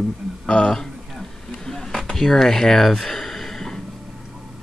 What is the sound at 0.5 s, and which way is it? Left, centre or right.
Speech, centre.